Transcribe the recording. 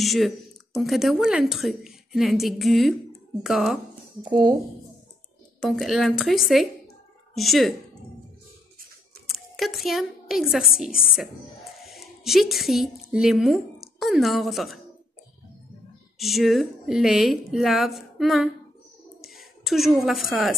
Je. Donc هذا هو l'intrus. هنا عندي gu, ga, go. Donc l'intrus, c'est je. Quatrième exercice. J'écris les mots en ordre. Je les lave-mains. Toujours la phrase.